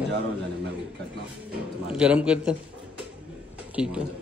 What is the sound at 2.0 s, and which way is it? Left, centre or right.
Speech, centre.